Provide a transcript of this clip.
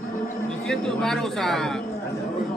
200 varos a.